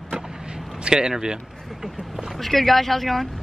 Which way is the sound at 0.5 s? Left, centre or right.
Right.